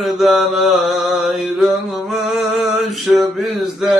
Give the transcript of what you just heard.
Ayrılmış bizden.